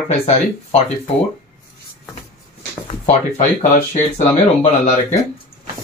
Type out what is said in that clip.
Saree 44, 45. Colour shades எல்லாமே ரொம்ப நல்லா இருக்கு.